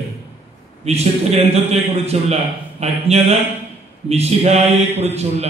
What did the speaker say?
വിശുദ്ധ ഗ്രന്ഥത്തെക്കുറിച്ചുള്ള അജ്ഞത, മിശിഹായെക്കുറിച്ചുള്ള.